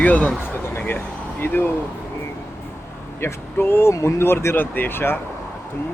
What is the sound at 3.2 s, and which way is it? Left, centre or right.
Speech, left.